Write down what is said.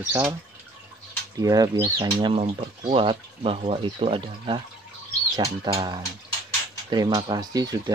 Besar, dia biasanya memperkuat bahwa itu adalah jantan. Terima kasih sudah.